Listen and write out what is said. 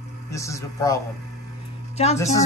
This is the problem. John's This is